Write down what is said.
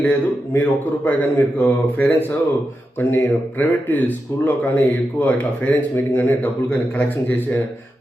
లేదు. మీరు ఒక్క రూపాయి కానీ మీరు పేరెంట్స్ కొన్ని ప్రైవేట్ స్కూల్లో కానీ ఎక్కువ ఇట్లా పేరెంట్స్ మీటింగ్ అని డబ్బులు కానీ కలెక్షన్ చేసే.